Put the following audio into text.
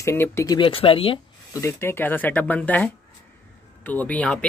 Fin Nifty की भी expiry है, तो देखते हैं कैसा सेटअप बनता है। तो अभी यहाँ पे।